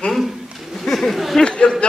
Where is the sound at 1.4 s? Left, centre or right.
Left.